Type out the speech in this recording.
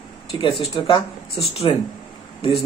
ठीक है, सिस्टर का सिस्ट्रिन। This.